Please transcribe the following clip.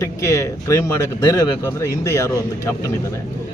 Crime ಮಾಡೋಕ್ಕೆ ಧೈರ್ಯ ಬೇಕು ಅಂದರೆ ಹಿಂದೆ ಯಾರೋ ಒಂದು ಕ್ಯಾಪ್ಟನ್ ಇದ್ದಾನೆ.